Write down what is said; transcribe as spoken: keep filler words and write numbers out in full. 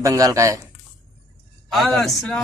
बंगाल का है।